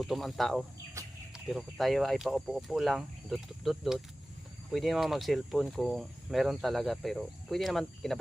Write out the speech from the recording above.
Gutom ang tao. Pero kung tayo ay paupo-upo lang, dot dot dot dot, pwede naman mag-cellphone kung meron talaga, pero pwede naman.